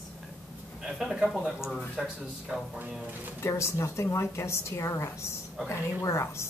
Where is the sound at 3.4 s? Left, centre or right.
Left.